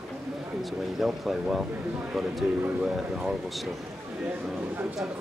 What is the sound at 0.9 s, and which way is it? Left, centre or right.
Speech, centre.